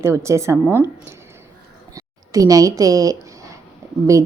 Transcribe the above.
వచ్చేసాము. తినైతే బెడ్.